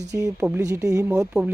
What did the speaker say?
Publicity ही मौत.